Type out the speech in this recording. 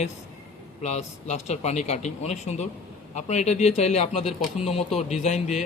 Plus লাস্টার পানি cutting অনেক সুন্দর। আপনারা এটা দিয়ে চাইলে আপনাদের পছন্দ মতো ডিজাইন দিয়ে।